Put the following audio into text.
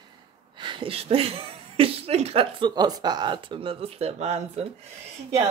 Ich bin gerade so außer Atem, das ist der Wahnsinn. Ja.